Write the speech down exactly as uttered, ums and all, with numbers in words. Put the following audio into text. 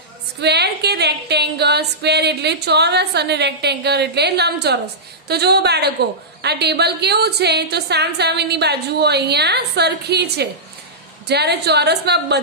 Square કે rectangle? Square એટલે ચોરસ અને રેક્ટેંગલ એટલે લંબચોરસ. તો જુઓ બાળકો, આ ટેબલ કેવું છે? તો સામસામેની બાજુઓ અહીંયા સરખી છે, જ્યારે ચોરસમાં.